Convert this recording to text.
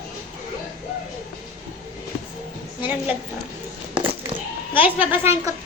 Nalaglag pa. Guys, babasahin ko.